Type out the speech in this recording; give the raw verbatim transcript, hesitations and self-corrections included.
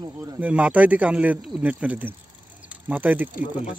মাথায় দিকে আনলে নেট মেরে দিন, মাথায় দিক ই করলে।